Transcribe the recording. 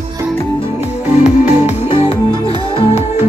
Tình yêu em bình yên hơn.